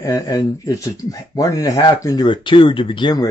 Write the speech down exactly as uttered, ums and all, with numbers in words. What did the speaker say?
And, and it's a one and a half into a two to begin with.